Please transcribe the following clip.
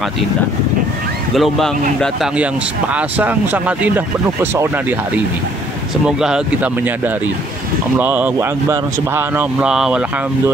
Indah. Gelombang datang yang sepasang sangat indah, penuh pesona di hari ini. Semoga kita menyadari. Allahu Akbar, subhanallah, walhamdulillah.